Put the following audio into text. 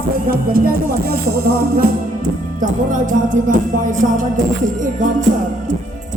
เป็นครับเหมือนแย่จังหวัดยโสธรครับ กับพวกเราชาวทีมงานบอยซาวบันเทิงศิลป์อีกคอนเสิร์ต